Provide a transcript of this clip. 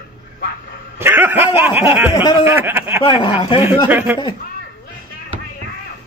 Bye bye. Bye bye.